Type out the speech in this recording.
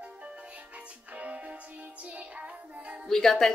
We got that.